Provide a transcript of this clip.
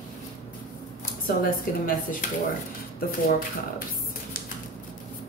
So let's get a message for the Four of Cups.